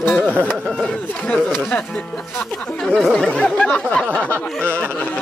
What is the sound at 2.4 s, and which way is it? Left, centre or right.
Speech, centre.